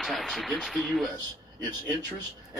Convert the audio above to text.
Attacks against the U.S., its interests.